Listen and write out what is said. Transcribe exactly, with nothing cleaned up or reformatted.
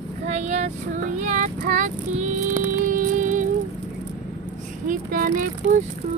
খাইয়া শুইয়া থাকি শীতানে পুষ্কু।